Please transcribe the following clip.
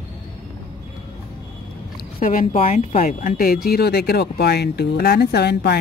7.5 అంటే 0 దగ్గర ఒక పాయింట్, అలానే 7.